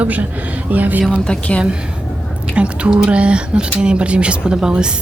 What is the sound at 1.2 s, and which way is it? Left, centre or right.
Speech, centre.